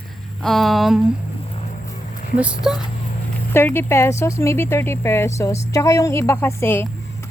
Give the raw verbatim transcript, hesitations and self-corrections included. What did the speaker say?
Um, basta thirty pesos, maybe thirty pesos. Tsaka yung iba kasi,